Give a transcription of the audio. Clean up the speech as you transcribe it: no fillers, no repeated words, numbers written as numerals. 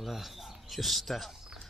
Just